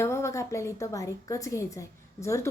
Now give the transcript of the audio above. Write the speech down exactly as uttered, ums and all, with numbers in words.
रवा बघा आपल्याला इथं बारीकच घ्यायचा आहे. जर.